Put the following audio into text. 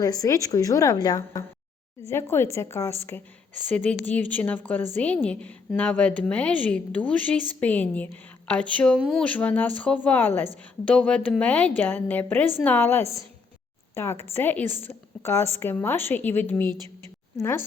Лисичку й журавля. З якої це казки? Сидить дівчина в корзині на ведмежій дужій спині. А чому ж вона сховалась? До ведмедя не призналась. Так, це із казки Маші і ведмідь.